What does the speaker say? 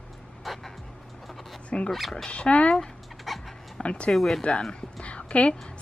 Single crochet until we're done. Okay.